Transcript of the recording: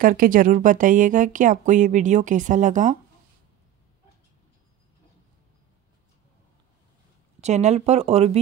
करके ज़रूर बताइएगा कि आपको ये वीडियो कैसा लगा। चैनल पर और भी।